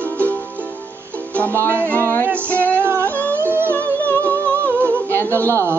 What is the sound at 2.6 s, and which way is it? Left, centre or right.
Music, right.